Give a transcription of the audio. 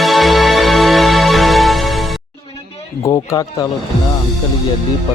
ಗೋಕಾಕ್ ತಾಲೂಕಿನ ಅಂಕಲಗಿಯಲ್ಲಿ.